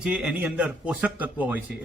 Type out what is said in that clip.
જે એની અંદર પોષક તત્વો હોય છે.